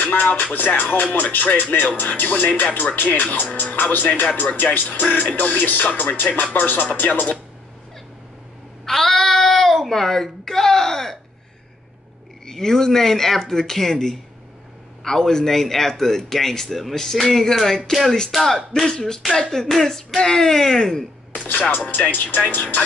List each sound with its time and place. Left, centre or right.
0.0 s speech: left
8.8 s child singing: centre
12.4 s speech: centre
21.5 s speech: left